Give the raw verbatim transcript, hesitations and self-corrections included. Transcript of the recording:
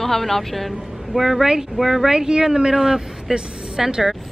Don't have an option. We're right, we're right here in the middle of this center.